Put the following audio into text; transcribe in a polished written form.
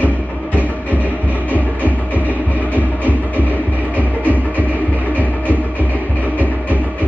(no speech)